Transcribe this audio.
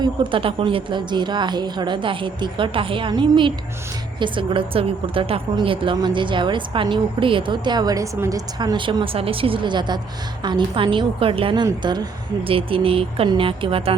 चवीपुरता टाकून घेतलं. जिरं आहे, हळद आहे, तिखट आहे आणि मीठ, हे सगळं चवीपुरतं टाकून घेतलं. म्हणजे ज्यावेळेस पाणी उकळी येतो त्यावेळेस म्हणजे छान असे मसाले शिजले जातात. आणि पाणी उकडल्यानंतर जे तिने कन्या किंवा.